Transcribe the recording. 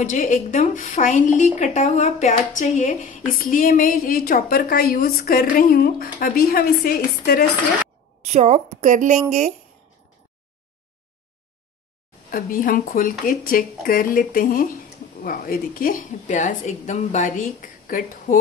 मुझे एकदम फाइनली कटा हुआ प्याज चाहिए, इसलिए मैं ये चॉपर का यूज़ कर रही हूँ। अभी हम इसे इस तरह से चॉप कर लेंगे। अभी हम खोल के चेक कर लेते हैं। वाह, ये देखिए प्याज एकदम बारीक कट हो।